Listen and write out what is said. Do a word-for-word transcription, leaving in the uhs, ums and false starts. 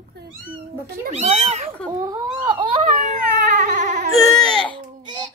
Yapıyor. Bakayım mı? Oha oha.